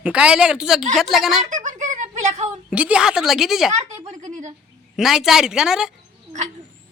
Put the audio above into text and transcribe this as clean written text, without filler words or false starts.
मग काय लेकर तुझा घेतला का नाही? ते पण करी ना पिला खाऊन. किती हातातला कितीच्या? मारते पण कनी रे. नाही चारीत का नाही रे?